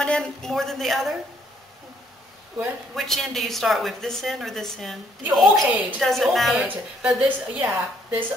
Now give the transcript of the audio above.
One end more than the other? What? Which end do you start with, this end or this end? The okay. Doesn't matter. But this, yeah, this.